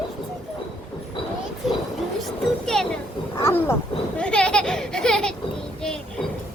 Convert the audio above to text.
দুষ্টু কেন? আল্লাহ।